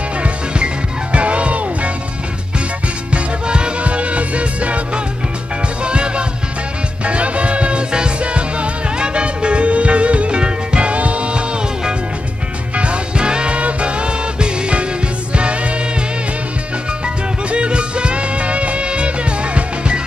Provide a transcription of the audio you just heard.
Oh, if I ever lose this heaven, if I ever, ever lose this heaven, ever lose, oh, I'll never be the same, never be the same, yeah.